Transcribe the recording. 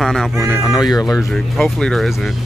Pineapple in it. I know you're allergic. Hopefully there isn't.